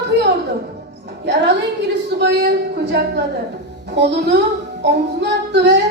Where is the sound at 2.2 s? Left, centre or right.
Right.